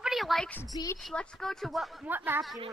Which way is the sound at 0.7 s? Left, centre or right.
Centre.